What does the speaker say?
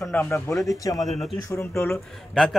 আমরা বলে দিচ্ছি, আমাদের নতুন শোরুমটা হলো ঢাকা।